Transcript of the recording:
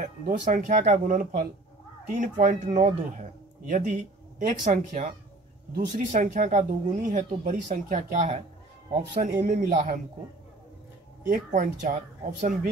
दो संख्या का गुणनफल 3.92 है, यदि एक संख्या दूसरी संख्या का दोगुनी है तो बड़ी संख्या क्या है? ऑप्शन ए में मिला है हमको 1.4, ऑप्शन बी।